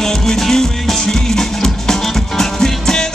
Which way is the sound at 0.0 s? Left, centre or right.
Centre.